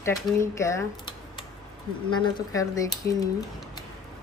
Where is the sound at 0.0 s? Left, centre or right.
Centre.